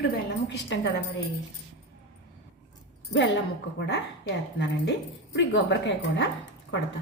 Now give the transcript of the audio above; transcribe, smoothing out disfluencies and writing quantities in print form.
ఇప్పుడు బెల్లం ముక్క ఇష్టం కదా, మరి బెల్లం ముక్క కూడా వేస్తున్నానండి. ఇప్పుడు ఈ కొబ్బరికాయ కూడా కొడతాం.